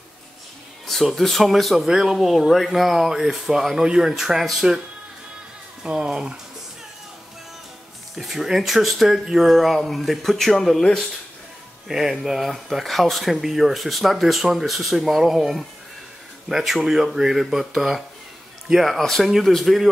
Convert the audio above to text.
So this home is available right now. If I know you're in transit, if you're interested, they put you on the list, and the house can be yours. It's not this one. This is a model home, naturally upgraded. But yeah, I'll send you this video.